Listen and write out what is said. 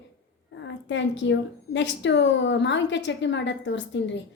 Thank you. Next ಮಾವಿನಕಾಯಿ ಚಟ್ನಿ ಮಾಡೋದು ತೋರಿಸ್ತೀನಿ ರೀ.